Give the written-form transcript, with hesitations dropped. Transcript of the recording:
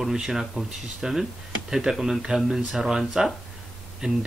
Information accounting system ን ተጠቅመን ከምንሰራው አንጻር።